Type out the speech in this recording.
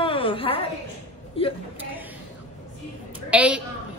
Hot. Yeah. 8.